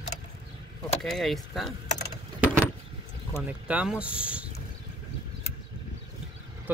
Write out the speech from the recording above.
Ok, ahí está. Conectamos.